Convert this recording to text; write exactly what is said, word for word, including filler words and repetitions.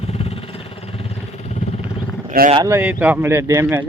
હાલો, એ તો હમણે ડેમે.